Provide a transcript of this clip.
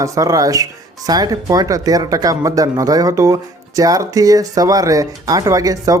સરેરાશ 60.13% મતદાન નોંધાયું હતું. 4થી સવારે 8 વાગે સૌ.